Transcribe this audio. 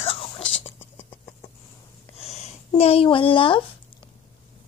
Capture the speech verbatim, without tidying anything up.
Ouch. Now you want love?